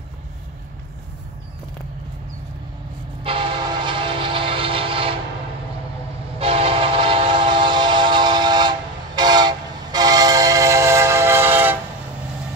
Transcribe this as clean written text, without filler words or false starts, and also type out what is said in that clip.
(no speech)